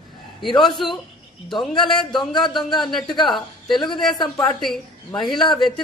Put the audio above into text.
ఈరోజు దొంగలే దొంగ దొంగ అన్నట్టుగా తెలుగుదేశం పార్టీ మహిళా వ్యతిరేక.